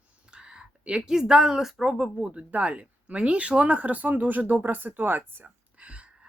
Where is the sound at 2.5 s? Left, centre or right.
Right.